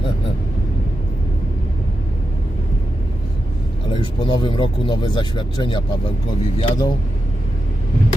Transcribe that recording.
Ale już po nowym roku nowe zaświadczenia Pawełkowi wjadą.